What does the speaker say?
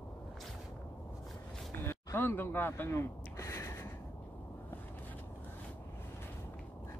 Hăn dơ̆ng kơ tơñum.